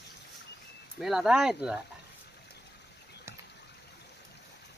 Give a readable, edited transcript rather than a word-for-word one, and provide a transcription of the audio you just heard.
没拿袋子。